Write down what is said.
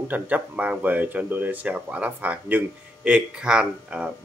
Tranh chấp mang về cho Indonesia quả đá phạt, nhưng Elkan.